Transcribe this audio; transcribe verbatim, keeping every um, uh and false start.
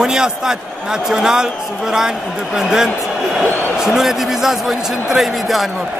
România, stat național, suveran, independent și nu ne divizați voi nici în trei mii de ani, mă.